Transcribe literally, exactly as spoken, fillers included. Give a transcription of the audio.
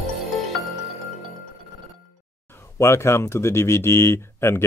Welcome to the D V D and